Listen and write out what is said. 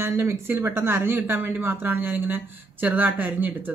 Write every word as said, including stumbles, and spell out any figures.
ഞാൻ എൻ്റെ മിക്സിയിൽ പെട്ടെന്ന് അരഞ്ഞു കിട്ടാൻ വേണ്ടി മാത്രമാണ് ഞാനിങ്ങനെ ചെറുതായിട്ട് അരിഞ്ഞെടുത്തത്.